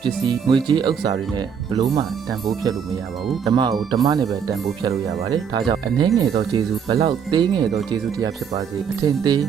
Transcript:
ပစ္စည်းငွေကြေးဥစ္စာတွေနဲ့ဘလို့မှတန်ဖိုးဖြတ်လို့မရပါဘူး။ဓမ္မကိုဓမ္မနဲ့ပဲတန်ဖိုးဖြတ်လို့ရပါတယ်။ဒါကြောင့်အနှဲငယ်သောကျေးဇူးဘလောက်သေးငယ်သောကျေးဇူးတရားဖြစ်ပါစေအထင်သေး။